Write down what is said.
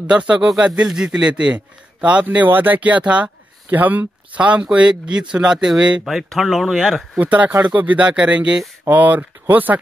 दर्शकों का दिल जीत लेते हैं। तो आपने वादा किया था कि हम शाम को एक गीत सुनाते हुए भाई ठंड लाउनु यार उत्तराखंड को विदा करेंगे और हो सकता।